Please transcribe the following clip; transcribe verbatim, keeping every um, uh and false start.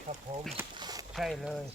ครับผม ใช่เลย